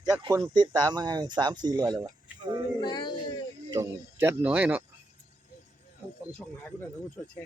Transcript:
จักคนติดตามมา 300-400 แล้ววะ ต้องจัดหน่อยเนาะ ต้องช่องหาก็ได้นะ ช่วยแชร์